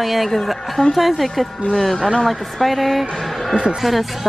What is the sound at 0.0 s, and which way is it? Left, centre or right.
Speech, centre.